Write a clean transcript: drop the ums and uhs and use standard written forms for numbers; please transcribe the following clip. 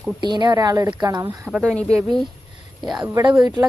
കുട്ടീനെ ഒരാളെടുക്കണം. അപ്പോൾ ധോനി ബേബി ഇവിടെ വീട്ടിലൊക്കെ.